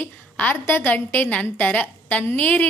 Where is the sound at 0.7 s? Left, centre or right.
Left.